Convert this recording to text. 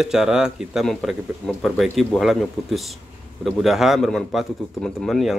Cara kita memperbaiki bohlam yang putus. Mudah-mudahan bermanfaat untuk teman-teman yang